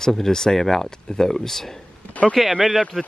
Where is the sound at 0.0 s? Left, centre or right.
Centre.